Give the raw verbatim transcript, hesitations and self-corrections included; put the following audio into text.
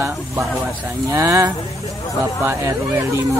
Bahwasanya Bapak R W lima.